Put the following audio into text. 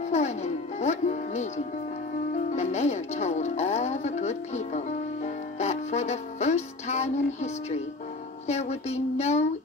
For an important meeting. The mayor told all the good people that for the first time in history, there would be no